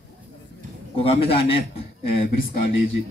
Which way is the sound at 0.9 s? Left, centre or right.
Left.